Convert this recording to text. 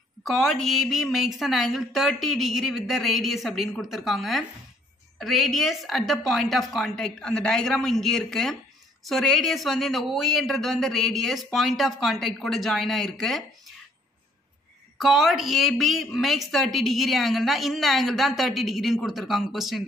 Chord AB makes an angle 30 degree with the radius அப்படின்னு கொடுத்துருக்காங்க. Radius at the point of contact, அந்த டயக்ராமும் இங்கே இருக்குது. ஸோ radius வந்து இந்த ஓஏன்றது வந்து radius point of contact கூட ஜாயின் ஆயிருக்கு. Chord AB makes 30 degree ஆங்கிள்னா இந்த ஆங்கிள் தான் 30 டிகிரின்னு கொடுத்துருக்காங்க கொஸ்டின்.